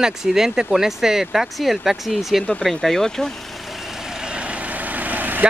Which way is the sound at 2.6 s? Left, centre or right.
Centre.